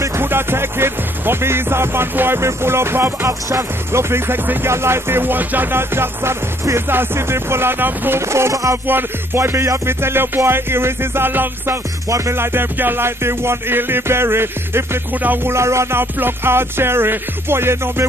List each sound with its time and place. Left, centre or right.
0.2 s music: right
8.3 s a sound: right
8.8 s music: right